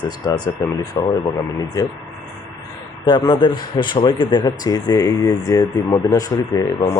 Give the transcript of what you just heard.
চেষ্টা আছে ফ্যামিলি সহ এবং আমি নিজেও। তাই আপনাদের সবাইকে দেখাচ্ছি যে এই যে মদিনা শরীফে এবং।